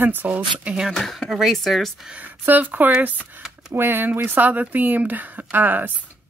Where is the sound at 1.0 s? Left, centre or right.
Centre.